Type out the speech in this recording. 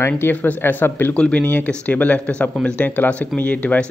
90 FPS ऐसा बिल्कुल भी नहीं है कि स्टेबल FPS आपको मिलते हैं। क्लासिक में ये डिवाइस।